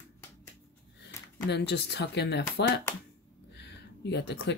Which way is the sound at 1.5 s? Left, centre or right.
Left.